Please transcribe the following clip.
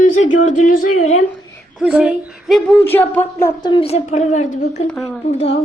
Gördüğünüze göre Kuzey ve bu uçağı patlattım, bize para verdi. Bakın burada.